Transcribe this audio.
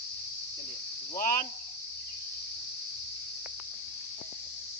चलिए 1।